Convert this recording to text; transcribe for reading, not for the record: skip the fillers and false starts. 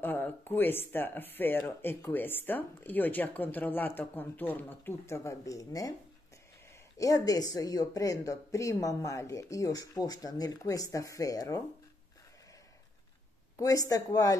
Questa ferro e questa, io ho già controllato contorno, tutto va bene. E adesso io prendo prima maglia, io sposto nel questa ferro, questa qua.